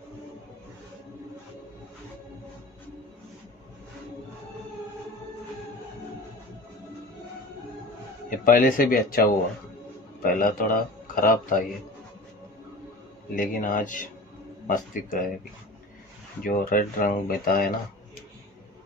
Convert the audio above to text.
ये पहले से भी अच्छा हुआ, पहला थोड़ा ख़राब था ये, लेकिन आज मस्त दिख रहा है अभी। जो रेड रंग बताया ना।